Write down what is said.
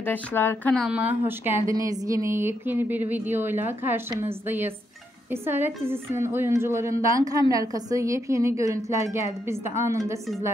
Arkadaşlar, kanalıma hoş geldiniz. Yine yepyeni bir videoyla karşınızdayız. Esaret dizisinin oyuncularından kamera arkası yepyeni görüntüler geldi. Biz de anında sizler.